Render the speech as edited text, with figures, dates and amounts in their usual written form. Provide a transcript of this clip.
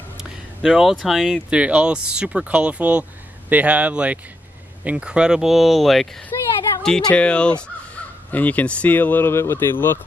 They're all tiny, they're all super colorful. They have like incredible like details, and you can see a little bit what they look